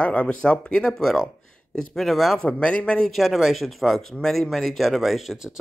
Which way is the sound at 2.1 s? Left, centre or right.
Centre.